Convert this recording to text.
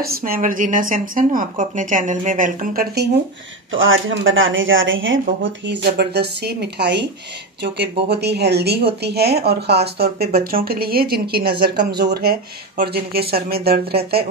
मैं वर्जीना सैमसन आपको अपने चैनल में welcome करती हूँ। तो आज हम बनाने जा रहे हैं बहुत ही ज़बरदस्त सी मिठाई जो कि बहुत ही हेल्दी होती है और ख़ास तौर पे बच्चों के लिए जिनकी नज़र कमज़ोर है और जिनके सर में दर्द रहता है।